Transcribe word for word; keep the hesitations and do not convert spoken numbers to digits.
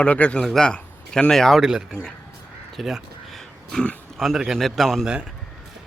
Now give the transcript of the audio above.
லொக்கேஷனுக்கு தான் சென்னை ஆவடியில் இருக்குங்க. சரியா? வந்திருக்கேன், நேற்று தான் வந்தேன்.